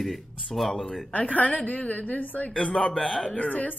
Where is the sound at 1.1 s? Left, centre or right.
Left.